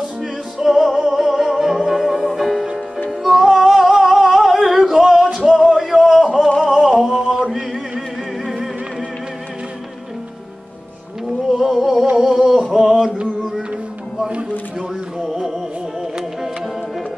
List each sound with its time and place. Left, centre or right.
0.2 s music: centre
5.7 s a sound: centre
6.9 s male singing: centre
7.3 s chant: centre
11.4 s a sound: centre
15.1 s music: centre